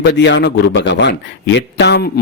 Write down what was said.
அதிபதியான குரு பகவான் 8ஆம்